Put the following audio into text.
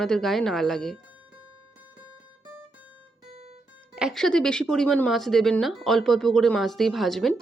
আপনাদের গায়ে না লাগে। একসাথে বেশি পরিমাণ মাছ দেবেন না, অল্প অল্প করে মাছ দিয়ে ভাজবেন।